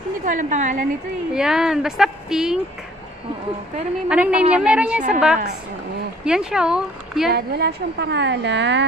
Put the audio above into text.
Hindi ko alam pangalan nito eh. Yan, basta pink. Oo. Pero may mga Anong name niya? Meron yan sa box. Oo. Yan siya, oh. Yan. Dad, wala siyang pangalan.